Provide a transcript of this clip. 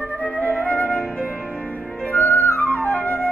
(no speech)